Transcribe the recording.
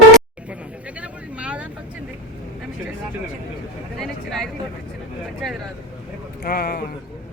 మా దాంట్లో వచ్చింది, మేము ఇచ్చేసి నేను ఇచ్చిన 5 కోట్లు ఇచ్చిన పంచాయతీ రాదు.